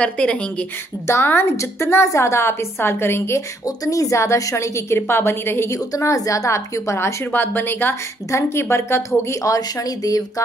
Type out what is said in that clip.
करते रहेंगे। दान जितना ज्यादा आप इस साल करेंगे उतनी ज्यादा शनि की कृपा बनी रहेगी, उतना ज्यादा आपके ऊपर आशीर्वाद बनेगा, धन की बरकत होगी और शनि देव का।